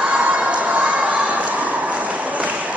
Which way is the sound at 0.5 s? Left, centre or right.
Right.